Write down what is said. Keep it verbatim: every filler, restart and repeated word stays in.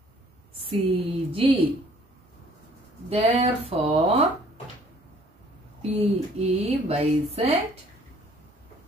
C G. Therefore, P E bisect.